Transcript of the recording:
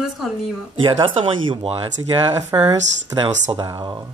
It's called Nemo. Yeah, that's the one you wanted to get at first, but then it was sold out.